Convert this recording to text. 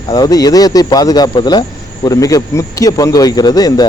அதாவது இதயத்தை பாதுகாப்பதில் ஒரு மிக முக்கிய பங்கு வகிக்கிறது இந்த.